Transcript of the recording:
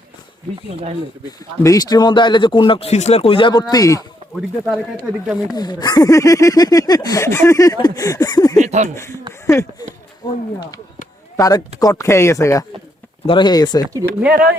বৃষ্টির মধ্যে আইলে যে কোন ফিসলে কই যায় পড়তি। ওইদিকটা তারে খাইতে, এদিকটা মিথুন ধরে। তার কট খেয়ে গেছে গা, ধরে খেয়ে গেছে।